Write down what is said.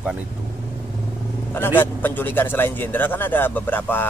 Bukan itu. Kan ada penculikan selain Jenderal, kan ada beberapa.